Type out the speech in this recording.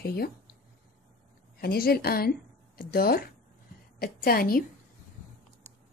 هي حنيجي الآن الدور الثاني.